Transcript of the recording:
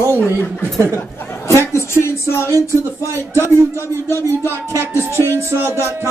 Only. Cactus Chainsaw into the fight. www.cactuschainsaw.com.